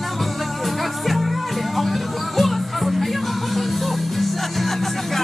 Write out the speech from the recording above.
Как все орали, а у него такой голос хороший, а я вам потанцую.